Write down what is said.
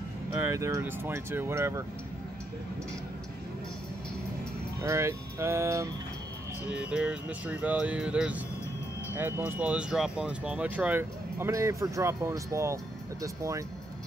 All right, there it is, 22, whatever. All right, let's see, there's mystery value, there's add bonus ball, there's drop bonus ball. I'm gonna aim for drop bonus ball at this point.